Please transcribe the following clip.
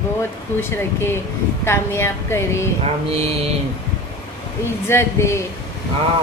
बहुत खुश रखे, कामयाब करे. आमीन. इज्जत दे. हाँ.